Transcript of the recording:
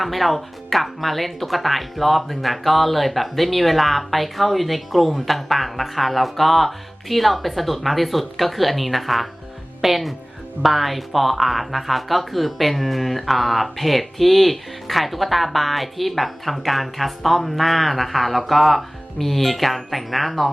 ทำให้เรากลับมาเล่นตุ๊กตาอีกรอบหนึ่งนะ ก็เลยแบบได้มีเวลาไปเข้าอยู่ในกลุ่มต่างๆนะคะ แล้วก็ที่เราไปสะดุดมากที่สุดก็คืออันนี้นะคะ เป็น Buy for Art นะคะ ก็คือเป็น เพจที่ขายตุ๊กตาบายที่แบบทำการ custom หน้านะคะ แล้วก็มีการแต่งหน้าน้อง